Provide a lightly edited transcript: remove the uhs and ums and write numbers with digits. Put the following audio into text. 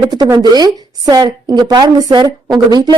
எடுத்துட்டு வந்து, சார் இங்க பாருங்க சார், உங்க வீட்டுல